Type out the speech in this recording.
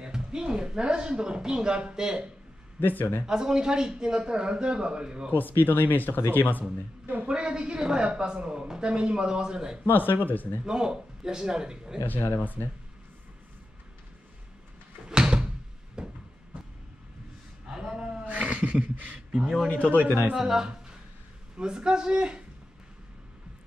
ピン、70のところにピンがあってですよね。あそこにキャリーってんだったらなんとなくわかるけど、こうスピードのイメージとかできますもんね。でもこれができればやっぱその見た目に惑わされない。まあそういうことですね。のも養われていくよね。養われますね。あららら。微妙に届いてないですね。難しい。